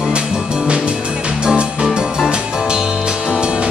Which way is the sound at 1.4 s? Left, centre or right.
Right.